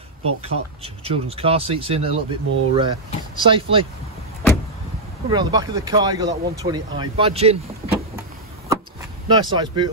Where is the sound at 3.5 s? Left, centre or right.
Centre.